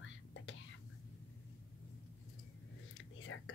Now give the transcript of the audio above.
The cat. These are good.